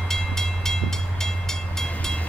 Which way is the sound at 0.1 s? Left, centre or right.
Centre.